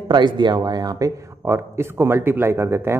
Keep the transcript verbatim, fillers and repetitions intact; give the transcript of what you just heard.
Price दिया हुआ है यहाँ पे, और इसको मल्टीप्लाई कर देते हैं।